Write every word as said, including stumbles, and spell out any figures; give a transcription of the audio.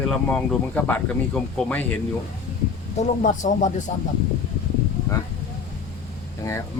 เรามองดูมันก็บัตรก็มีกลมๆให้เห็นอยู่ ตกลงบัตรสองบัตรหรือสามบัตร นะ ยังไง